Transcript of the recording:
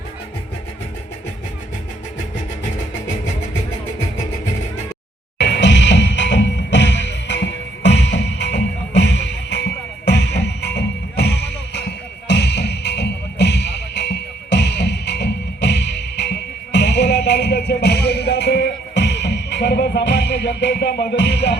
सांगोला तालुक्याचे भाग्यविधाते, सर्वसामान्य जनतेचा मदतीचा.